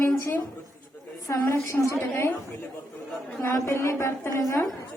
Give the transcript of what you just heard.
సంరక్షించుటకై నా పెళ్లి భర్తనుగా.